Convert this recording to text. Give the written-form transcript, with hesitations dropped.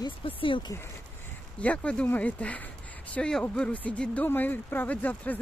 Є посилки. Як ви думаєте, що я оберу? Сидіть вдома і відправити завтра?